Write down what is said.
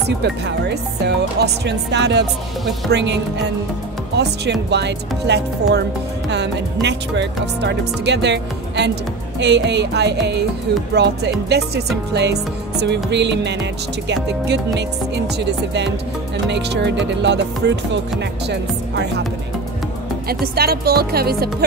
Superpowers, so Austrian startups with bringing an Austrian-wide platform and network of startups together, and AAIA, who brought the investors in place. So we really managed to get a good mix into this event and make sure that a lot of fruitful connections are happening. And the Startup World Cup is a